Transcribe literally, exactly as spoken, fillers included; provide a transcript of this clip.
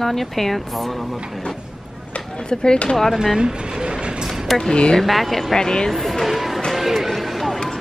On your pants. Falling on my pants. It's a pretty cool ottoman. Perfect. We're back at Freddy's.